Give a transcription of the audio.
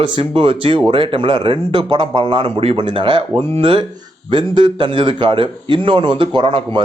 சிம்பு வச்சு ஒரே டைமில் ரெண்டு படம் பண்ணலான்னு முடிவு பண்ணியிருந்தாங்க. ஒன்று வெந்து தணிந்தது காடு, இன்னொன்று வந்து கொரோனா குமார்.